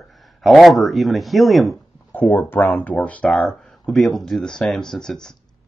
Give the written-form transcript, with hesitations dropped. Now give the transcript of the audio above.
However, even a helium core brown dwarf star would be able to do the same since its